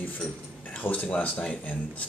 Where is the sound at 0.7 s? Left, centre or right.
Left.